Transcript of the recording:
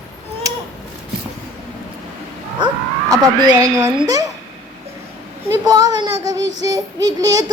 அப்போ அப்படியே இறங்கி வந்து நீ போவேணா கவிஷு, வீட்லேயே.